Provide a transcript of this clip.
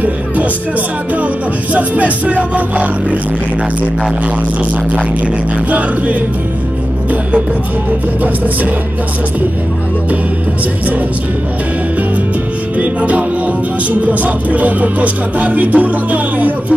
Koska sä oot outo, sä oot spessu ja mä valmis. Minä sitä on sussa kaikki mitä tarvii. Mun tarvii vasta se, että sä mennä ja löytää se ois kiva elämä. Pinnan alla ollaan sun kanssa happi lopu, koska tarvii turvaa. Tarvii joku.